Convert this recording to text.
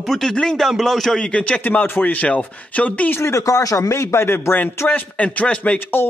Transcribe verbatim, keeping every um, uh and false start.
Put the link down below so you can check them out for yourself. So these little cars are made by the brand Tresp, and Tresp makes all